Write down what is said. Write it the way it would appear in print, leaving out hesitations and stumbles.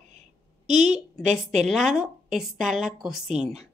Y de este lado está la cocina.